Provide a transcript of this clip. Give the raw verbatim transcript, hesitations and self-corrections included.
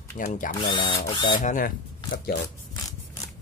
Nhanh chậm là, là ok hết ha, cấp trượt.